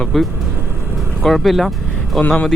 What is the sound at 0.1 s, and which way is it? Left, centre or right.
Speech, centre.